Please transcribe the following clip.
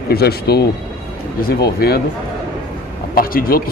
Eu já estou desenvolvendo a partir de outro.